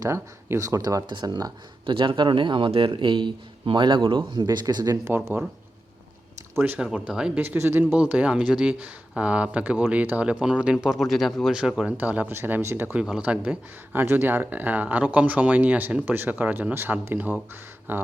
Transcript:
Use করতে পারতেছেন না। তো যার কারণে আমাদের এই ময়লাগুলো বেশ কিছুদিন পর পর পরিষ্কার করতে হয়। বেশ কিছুদিন বলতে আমি যদি আপনাকে বলি তাহলে 15 দিন পর পর যদি আপনি পরিষ্কার করেন তাহলে আপনার সেলাই মেশিনটা খুবই ভালো থাকবে। আর যদি আরও কম সময় নিয়ে আসেন পরিষ্কার করার জন্য, 7 দিন হোক।